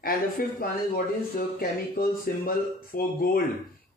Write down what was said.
And the fifth one is, what is the chemical symbol for gold?